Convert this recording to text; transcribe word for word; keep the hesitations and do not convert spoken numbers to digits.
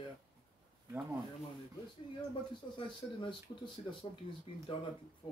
Yeah, man. Yeah, man. It was, yeah, but it's as I said, you know, it's good to see that something is being done at, for.